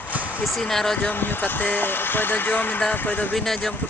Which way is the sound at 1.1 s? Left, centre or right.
Left.